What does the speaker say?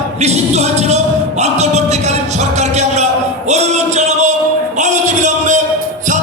নিষিদ্ধ হয়েছিল। অন্তর্বর্তীকালীন সরকারকে আমরা অনুরোধ জানাবো অনতিবিলম্বে।